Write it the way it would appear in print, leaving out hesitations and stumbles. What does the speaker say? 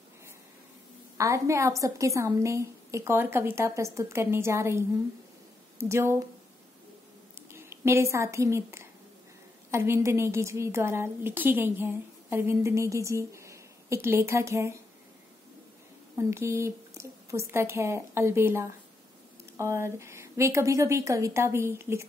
आज मैं आप सबके सामने एक और कविता प्रस्तुत करने जा रही हूँ जो मेरे साथी मित्र अरविंद नेगी जी द्वारा लिखी गई है। अरविंद नेगी जी एक लेखक है, उनकी पुस्तक है अलबेला, और वे कभी कभी कविता भी लिखते।